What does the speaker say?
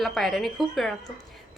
पायऱ्याने खूप वेळ लागतो.